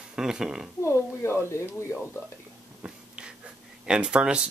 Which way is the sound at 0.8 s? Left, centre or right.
Left.